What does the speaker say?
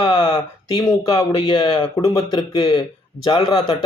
திமுகவுடைய குடும்பத்திற்கு ஜால்ரா தட்ட.